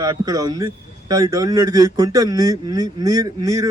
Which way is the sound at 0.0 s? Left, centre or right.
Centre.